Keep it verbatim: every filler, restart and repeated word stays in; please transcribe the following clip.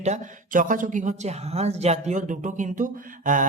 চকাচকি হচ্ছে হাঁস জাতীয় দুটো কিন্তু।